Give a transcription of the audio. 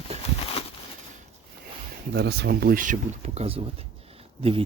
Зараз вам ближче буду показувати. Дивіться.